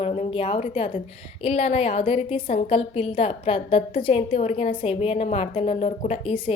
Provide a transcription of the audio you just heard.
ನಿಮ್ಗೆ ಯಾವ ರೀತಿ ಆಗ್ತದೆ. ಇಲ್ಲ, ನಾ ಯಾವುದೇ ರೀತಿ ಸಂಕಲ್ಪ ಇಲ್ದ ದತ್ತ ಜಯಂತಿವರೆಗೆ ನಾ ಸೇವೆಯನ್ನು ಮಾಡ್ತೇನೆ ಅನ್ನೋರು ಕೂಡ ಈ.